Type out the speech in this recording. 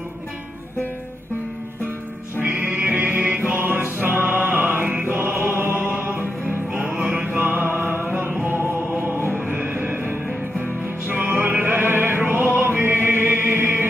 Spirito Santo, porta l'amore sulle rovine.